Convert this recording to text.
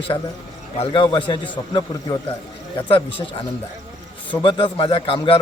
आलं, पालगाववासियांची स्वप्नपूर्ती होत आहे, याचा विशेष आनंद आहे. सोबतच माझ्या कामगार.